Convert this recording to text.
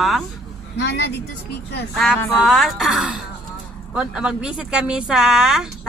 Nga na dito speakers. Tapos, mag-visit kami sa